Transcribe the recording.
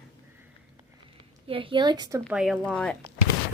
Yeah, he likes to bite a lot.